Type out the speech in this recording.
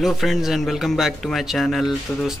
Hello friends and welcome back to my channel. तो दोस्तों,